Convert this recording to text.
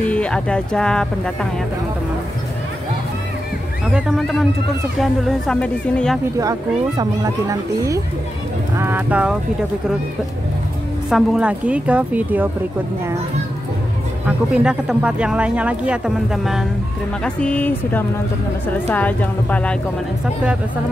Ada aja pendatang ya teman-teman. Oke teman-teman, cukup sekian dulu sampai di sini ya video aku. Sambung lagi nanti atau video berikut, sambung lagi ke video berikutnya. Aku pindah ke tempat yang lainnya lagi ya teman-teman. Terima kasih sudah menonton sampai selesai. Jangan lupa like, comment, and subscribe.